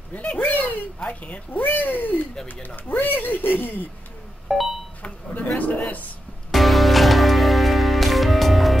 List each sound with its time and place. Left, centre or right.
0.1 s speech: left
0.5 s a sound: left
0.9 s speech: left
4.5 s a sound: centre
5.0 s clink: left
5.6 s speech: left
6.5 s music: centre